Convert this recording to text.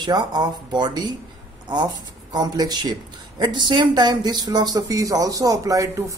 Of body of complex shape. At the same time, this philosophy is also applied to